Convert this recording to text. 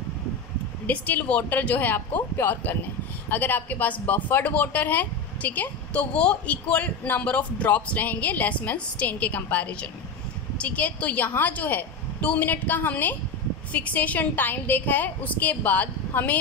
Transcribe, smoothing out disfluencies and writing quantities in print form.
Distil water जो है आपको प्योर करने हैं। अगर आपके पास बफर्ड वाटर है, ठीक है, तो वो equal number of drops रहेंगे लेशमैन स्टेन के कंपैरिजन में, ठीक है। तो यहाँ जो है 2 मिनट का हमने फिक्सेशन टाइम देखा है, उसके बाद हमें।